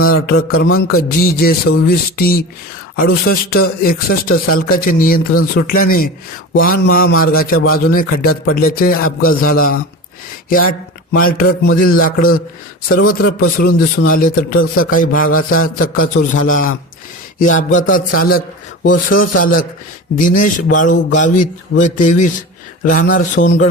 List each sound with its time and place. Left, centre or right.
0.0 s speech: left
11.1 s a man's voice: left